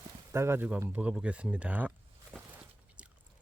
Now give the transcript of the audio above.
따가지고 한번 먹어보겠습니다.